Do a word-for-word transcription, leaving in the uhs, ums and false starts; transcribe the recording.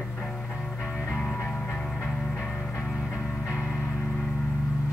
(no speech)